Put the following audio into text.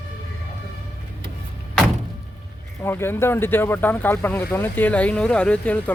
உங்களுக்கு எந்த வண்டி தேவைப்பட்டாலும் கால் பண்ணுங்கள். 97 500 67.